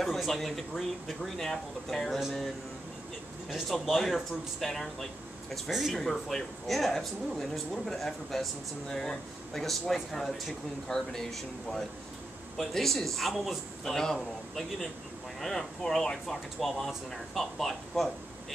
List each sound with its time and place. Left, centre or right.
0.0 s speech: centre
3.6 s speech: centre
5.7 s speech: centre
5.9 s speech: centre